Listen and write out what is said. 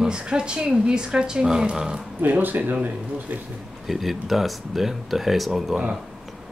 He's scratching it. No, you don't scratch down there. You don't scratch there. It does. Then the hair is all gone.